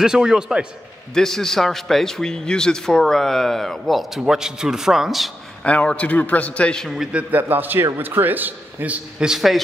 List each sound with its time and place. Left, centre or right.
0.0 s a man's voice: centre
1.1 s a man's voice: centre
5.6 s a man's voice: centre
7.1 s a man's voice: centre
9.3 s a man's voice: centre